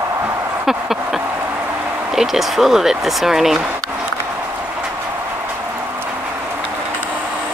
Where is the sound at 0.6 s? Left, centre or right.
Centre.